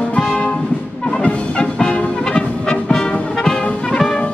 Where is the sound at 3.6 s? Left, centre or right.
Centre.